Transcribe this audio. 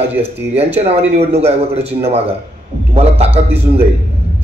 असतील, यांच्या नावाने निवडणूक आयोगाकडे चिन्ह मागा, तुम्हाला ताकद दिसून जाईल.